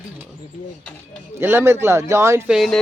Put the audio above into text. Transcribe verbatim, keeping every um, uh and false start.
எல்லாமே இருக்கலாம். Joint pain.